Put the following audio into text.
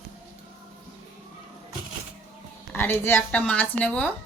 আর এই যে একটা মাছ নেব।